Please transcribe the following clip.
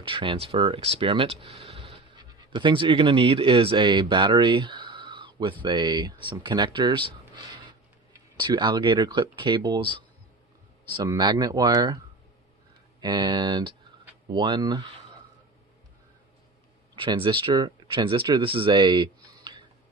Transfer experiment. The things that you're going to need is a battery with some connectors, two alligator clip cables, some magnet wire, and one transistor. This is a